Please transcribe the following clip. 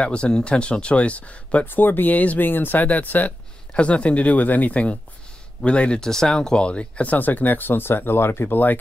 That was an intentional choice, but 4 BAs being inside that set has nothing to do with anything related to sound quality. It sounds like an excellent set and a lot of people like